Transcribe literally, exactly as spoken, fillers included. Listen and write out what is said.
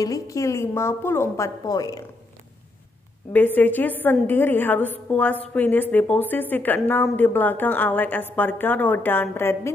Memiliki lima puluh empat poin. Bezzecchi sendiri harus puas finish di posisi keenam di belakang Alex Espargaro dan Brad.